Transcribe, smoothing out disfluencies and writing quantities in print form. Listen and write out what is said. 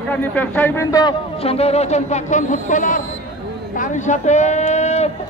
ব্যবসায়ীবৃন্দ, সঙ্গে রয়েছেন প্রাক্তন ফুটবলার, তারই সাথে।